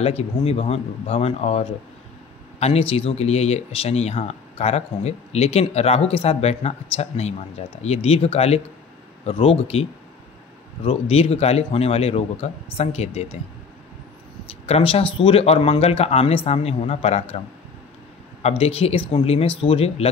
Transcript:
हालांकि भूमि, भवन और अन्य चीज़ों के लिए ये शनि यहाँ कारक होंगे, लेकिन राहु के साथ बैठना अच्छा नहीं माना जाता। ये दीर्घकालिक होने वाले रोग का संकेत देते हैं। क्रमशः सूर्य और मंगल का आमने सामने होना पराक्रम। अब देखिए इस कुंडली में सूर्य।